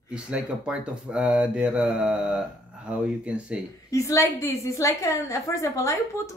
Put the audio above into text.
It's like a part of their, how you can say. It's like this. It's like for example, I put.